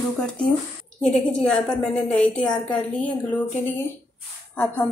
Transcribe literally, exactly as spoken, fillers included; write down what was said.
शुरू करती हूँ। ये देखिए जी, यहाँ पर मैंने लेई तैयार कर ली है ग्लू के लिए। अब हम।